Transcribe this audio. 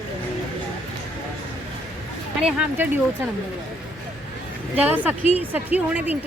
आणि हा आमच्या डिओचा नंबर आहे. ज्याला सखी सखी होण्यात इंटरेस्ट.